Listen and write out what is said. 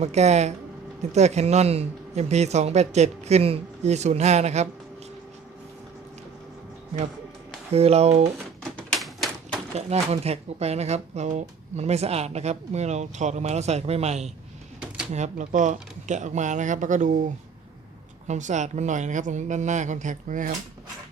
มาแก้ปรินเตอร์ Canon MP 287ขึ้น E05 นะครับ นะครับ คือเรา แกะหน้า contact ออกไปนะครับ เรามันไม่สะอาดนะครับ เมื่อเราถอดออกมาแล้วใส่เข้าไปใหม่ นะครับ แล้วก็แกะออกมานะครับ แล้วก็ดู ความสะอาดมันหน่อยนะครับ ตรงด้านหน้า contact ตรงนี้ครับ